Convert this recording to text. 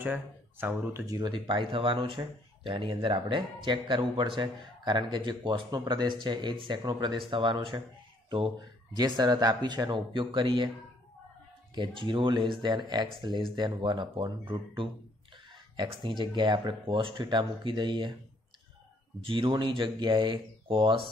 છે, સંવૃત જીરોથી પાઈ થવાનું છે. તો એની અંદર આપણે ચેક કરવું પડશે, કારણ કે જે કોસનો પ્રદેશ છે એ જ સેકનો પ્રદેશ થવાનો છે. તો જે શરત આપી છે એનો ઉપયોગ કરીએ કે zero less than x less than one upon root two. એક્સની જગ્યાએ આપણે કોસ થીટા મૂકી દઈએ, જીરોની જગ્યાએ કોસ.